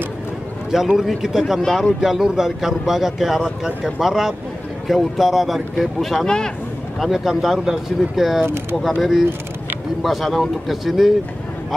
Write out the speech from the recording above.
Jalur ini kita akan taruh jalur dari Karubaga ke arah ke barat, ke utara dari ke Busana. Kami akan taruh dari sini ke Poganeri, Imba sana untuk ke sini.